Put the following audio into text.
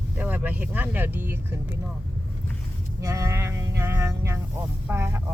แต่ว่าไปเฮ็ดงานแล้วดีขึ้นพี่น้อง ย่างย่างย่างอ้อมป่าอ้